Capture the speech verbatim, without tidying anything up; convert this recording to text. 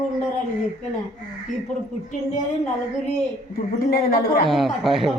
ఉండరని చెప్పిన. ఇప్పుడు పుట్టిండేది నలుగురి. ఇప్పుడు పుట్టినది నలుగురు. Five.